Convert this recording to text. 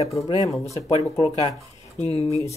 Problema, você pode colocar em